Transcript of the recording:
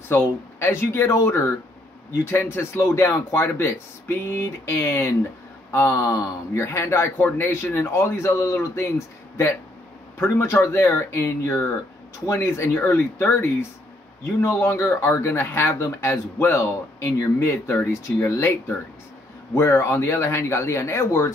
So as you get older, you tend to slow down quite a bit. Speed and your hand-eye coordination and all these other little things that pretty much are there in your 20s and your early 30s, you no longer are going to have them as well in your mid-30s to your late 30s. Where on the other hand, you got Leon Edwards.